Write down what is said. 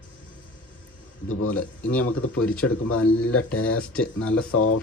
ഇതുപോലെ ഇനി നമുക്കിത് പൊരിച്ചെടുക്കുമ്പോൾ നല്ല ടേസ്റ്റ്, നല്ല സോഫ്റ്റ്.